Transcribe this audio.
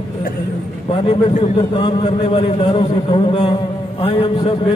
Parliament के अंदर काम करने वाले इदारों से कहूँगा, आए हम सब।